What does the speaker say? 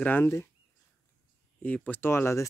Grande. Y pues todas las de